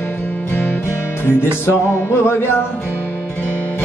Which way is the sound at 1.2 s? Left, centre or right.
Left.